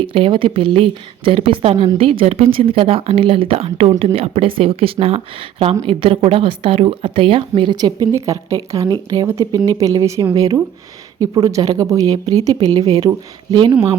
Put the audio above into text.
రేవతి పెళ్ళి జరిపిస్తానంది, జరిపించింది కదా అని లలిత అంటూ ఉంటుంది. అప్పుడే శివకృష్ణ, రామ్ ఇద్దరు కూడా వస్తారు. అత్తయ్య మీరు చెప్పింది కరెక్టే, కానీ రేవతి పిన్ని పెళ్లి విషయం వేరు, ఇప్పుడు జరగబోయే ప్రీతి పెళ్లి వేరు. లేను మా.